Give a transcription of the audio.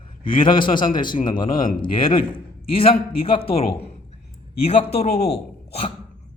유일하게 손상될 수 있는 거는 얘를 이 각도로 확.